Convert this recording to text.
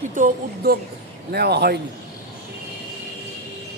উদ্যোগ নেওয়া হয়নি।